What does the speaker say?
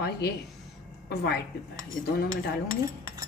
और ये white paper, ये दोनों में डालूँगी।